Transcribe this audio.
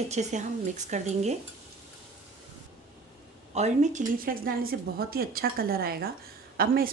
अच्छे से हम मिक्स कर देंगे। ऑयल में चिली फ्लेक्स डालने से बहुत ही अच्छा कलर आएगा। अब मैं।